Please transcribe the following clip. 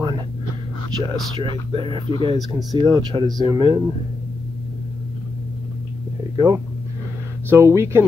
One just right there. If you guys can see that, I'll try to zoom in. There you go. So we can